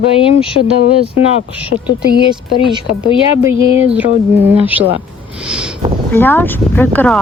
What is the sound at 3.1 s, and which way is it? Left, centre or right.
Speech, left.